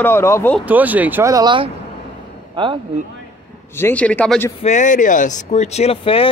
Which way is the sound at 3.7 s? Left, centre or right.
Centre.